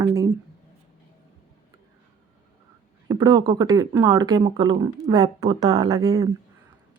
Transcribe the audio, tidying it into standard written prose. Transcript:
అండి. ఇప్పుడు ఒక్కొక్కటి మామిడికాయ ముక్కలు, వేపపూత, అలాగే.